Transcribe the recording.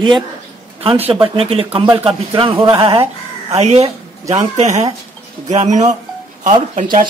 लिए ठंड से बचने के लिए कंबल का वितरण हो रहा है। आइए जानते हैं ग्रामीणों और पंचायत।